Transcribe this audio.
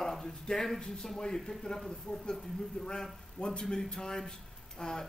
It's damaged in some way. You picked it up with a forklift, you moved it around one too many times.